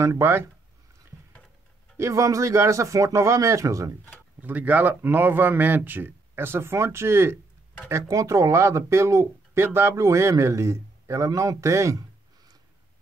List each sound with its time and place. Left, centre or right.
0.0 s a man's voice: right
2.0 s speech: right
4.4 s a man's voice: right